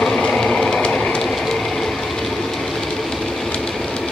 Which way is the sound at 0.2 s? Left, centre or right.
Centre.